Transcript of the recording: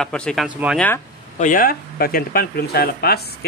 Bersihkan semuanya. Oh ya, bagian depan belum saya lepas.